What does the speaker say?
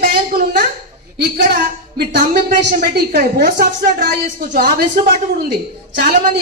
బ్యాంకులున్నా ఇక్కడ మీరు thumb impression పెట్టి ఇక్కడ పోస్ట్ ఆఫీస్ లో డ్రా చేసుకోవచ్చు. ఆ వెసులుబాటు కూడా ఉంది. చాలా మంది.